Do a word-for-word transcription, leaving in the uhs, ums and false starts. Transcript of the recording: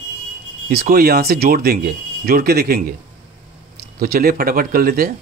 इसको यहाँ से जोड़ देंगे, जोड़ के देखेंगे। तो चलिए फटाफट कर लेते हैं।